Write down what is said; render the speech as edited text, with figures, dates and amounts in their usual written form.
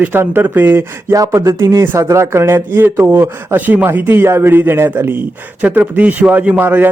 प्रतिष्ठानतर्फे या पद्धतीने साजरा करण्यात येतो, अशी माहिती यावेळी देण्यात आली. छत्रपती शिवाजी महाराजां.